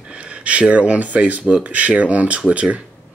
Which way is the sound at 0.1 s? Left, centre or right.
Right.